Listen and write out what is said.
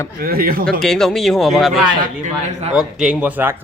กางเกงต้องมียี่ห้อบ่ครับ รีไวรีไว โอ้เกงบ่ซัก